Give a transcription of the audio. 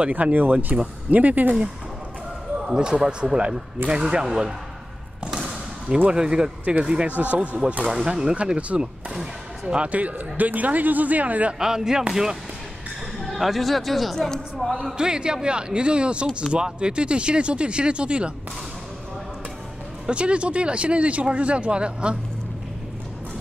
你看你有问题吗？你别，你的球拍出不来吗？你应该是这样握的。你握着这个应该是手指握球拍。你看你能看这个字吗？啊，对对，你刚才就是这样来的啊，你这样不行了，啊，就是这样抓。对，这样不要，你就用手指抓。对对对，现在做对了，现在做对了，现在做对了，现在这球拍是这样抓的啊。